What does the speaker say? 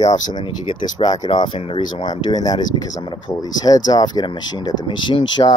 Off, so then you can get this bracket off. And the reason why I'm doing that is because I'm going to pull these heads off, get them machined at the machine shop.